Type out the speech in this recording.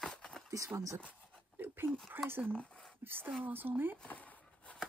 This one's a little pink present with stars on it.